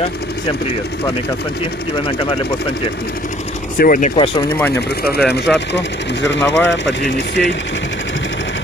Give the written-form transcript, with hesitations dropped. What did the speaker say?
Всем привет! С вами Константин и вы на канале Бостон Техник. Сегодня к вашему вниманию представляем жатку зерновая под Енисей.